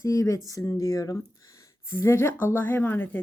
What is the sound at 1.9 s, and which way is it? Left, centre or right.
A woman's voice, left.